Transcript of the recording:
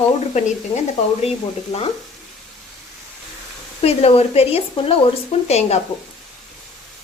Powder பண்ணியிருக்கேங்க. இந்த பவுட்ரையும் போட்டுக்கலாம். இப்போ இதில் ஒரு பெரிய ஸ்பூனில் ஒரு ஸ்பூன் தேங்காய் பூ.